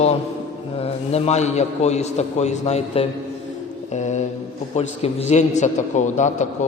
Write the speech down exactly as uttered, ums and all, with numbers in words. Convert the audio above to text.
Немає якоїсь такої, знаєте, по-польськи wzięcia такого, да, такого.